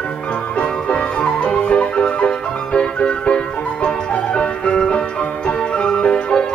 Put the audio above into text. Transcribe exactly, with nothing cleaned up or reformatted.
(no speech)